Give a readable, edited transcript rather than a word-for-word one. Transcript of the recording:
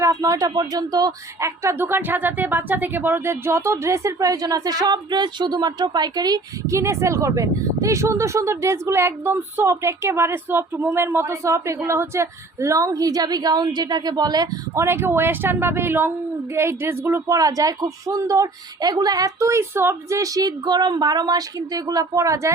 রাত 9টা পর্যন্ত একটা দোকান সাজাতে বাচ্চা থেকে বড়দের যত ড্রেসের প্রয়োজন আছে সব ড্রেস শুধুমাত্র পাইকারি কিনে সেল করবেন। তো এই সুন্দর সুন্দর ড্রেসগুলো একদম সফট, একেবারে সফট, মোমের মতো সফট। এগুলো হচ্ছে long hijabi gown যেটাকে বলে। অনেকে ওয়েস্টার্নভাবে এই লং এই ড্রেসগুলো পরা যায়, খুব সুন্দর। এগুলো এতই সফট যে শীত গরম 12 মাস কিন্তু এগুলো পরা যায়।